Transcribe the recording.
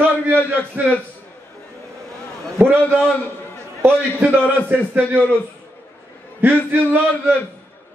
Kurtarmayacaksınız. Buradan o iktidara sesleniyoruz. Yüzyıllardır.